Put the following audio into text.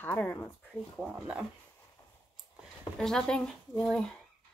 Pattern was pretty cool on them. There's nothing really.